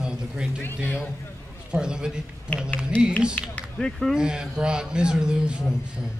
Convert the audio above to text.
The great Dick Dale is part Lebanese. Dick who? And brought Misirlou from